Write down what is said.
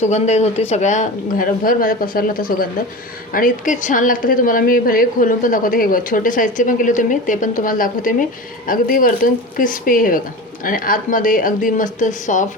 सुगंध येत होती, सगळ्या घरभर माझ्या पसरला होता सुगंध आणि इतके छान लागतात हे. तुम्हाला मी भले खोलून पण दाखवते. हे बघा, छोटे साईजचे पण केले होते मी, ते पण तुम्हाला दाखवते मी. अगदी वरतून क्रिस्पी हे बघा आणि आतमध्ये अगदी मस्त सॉफ्ट.